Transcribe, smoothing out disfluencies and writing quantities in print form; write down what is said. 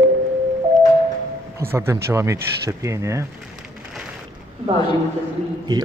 Poza tym trzeba mieć szczepienie i